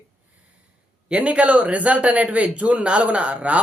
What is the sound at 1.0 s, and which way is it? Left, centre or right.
A man's voice, right.